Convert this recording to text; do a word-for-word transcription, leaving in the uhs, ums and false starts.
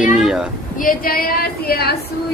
मिया। ये जयस, ये आसू।